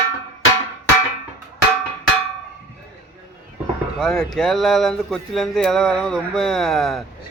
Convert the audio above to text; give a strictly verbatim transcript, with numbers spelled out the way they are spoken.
பாருங்க, கேரளாலேருந்து கொச்சிலேருந்து இலை வரவங்க ரொம்ப.